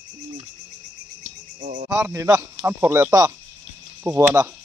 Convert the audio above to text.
Har hnihna an phawrh leh ta Pu Vuana.